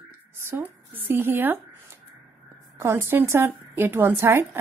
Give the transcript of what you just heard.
So see here, constants are at one side.